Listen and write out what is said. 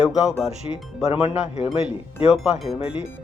Devgaon Barshi, भरमण्णा हेळमेली, देवप्पा हेळमेली.